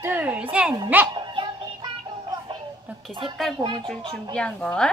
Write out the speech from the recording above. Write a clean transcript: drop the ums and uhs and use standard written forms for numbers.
둘, 셋, 넷! 이렇게 색깔 고무줄 준비한 걸.